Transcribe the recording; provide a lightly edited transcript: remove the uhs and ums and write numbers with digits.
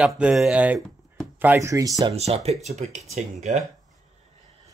Have the 537, so I picked up a K't'inga.